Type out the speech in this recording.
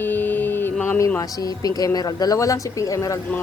Mga mima, si Pink Emerald. Dalawa lang si Pink Emerald, mga.